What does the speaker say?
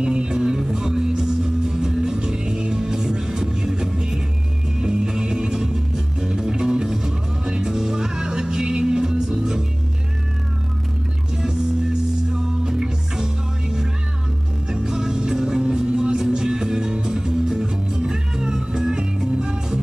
Voice that came from you and me. Oh, and while the king was looking down, the jester stole his thorny crown. The courtroom was adjourned.